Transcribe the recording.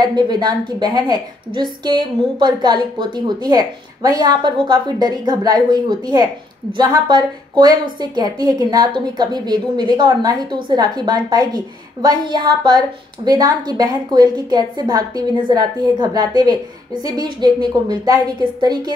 में वेदांत की बहन है जिसके मुंह पर काली पोती होती है। वहीं यहाँ पर वो काफी डरी घबराई हुई होती है, जहां पर कोयल उससे कहती है कि ना तुम्हें कभी वेदू मिलेगा और ना ही तू उसे राखी बांध पाएगी। वहीं यहाँ पर वेदांत की बहन कोयल की कैद से भागती हुई नजर आती है घबराते हुए। इसी बीच देखने को मिलता है कि किस तरीके